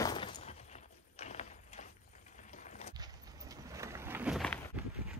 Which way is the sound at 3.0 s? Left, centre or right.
Centre.